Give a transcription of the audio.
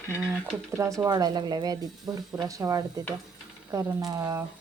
खूप त्रास वाढायला लागला, व्याधी भरपूर अशा वाढते त्या, कारण.